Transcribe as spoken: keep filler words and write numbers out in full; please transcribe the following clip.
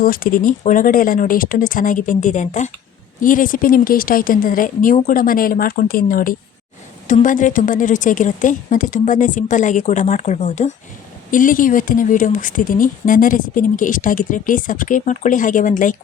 ತೋರಿಸ್ತಿದ್ದೀನಿ. ಒಳಗಡೆ ಎಲ್ಲ ನೋಡಿ ಎಷ್ಟೊಂದು ಚೆನ್ನಾಗಿ ಬೆಂದಿದೆ ಅಂತ. ಈ ರೆಸಿಪಿ ನಿಮಗೆ ಇಷ್ಟ ಆಯಿತು ಅಂತಂದರೆ ನೀವು ಕೂಡ ಮನೆಯಲ್ಲಿ ಮಾಡ್ಕೊಂಡು ತಿಂದು ನೋಡಿ. ತುಂಬ ಅಂದರೆ ತುಂಬಾ ರುಚಿಯಾಗಿರುತ್ತೆ ಮತ್ತು ತುಂಬಾ ಸಿಂಪಲ್ಲಾಗಿ ಕೂಡ ಮಾಡ್ಕೊಳ್ಬೋದು. ಇಲ್ಲಿಗೆ ಇವತ್ತಿನ ವಿಡಿಯೋ ಮುಗಿಸ್ತಿದ್ದೀನಿ. ನನ್ನ ರೆಸಿಪಿ ನಿಮಗೆ ಇಷ್ಟ ಆಗಿದ್ದರೆ ಪ್ಲೀಸ್ ಸಬ್ಸ್ಕ್ರೈಬ್ ಮಾಡ್ಕೊಳ್ಳಿ, ಹಾಗೆ ಒಂದು ಲೈಕ್.